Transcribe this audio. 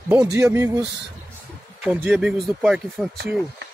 Bom dia, amigos. Bom dia, amigos do Parque Infantil.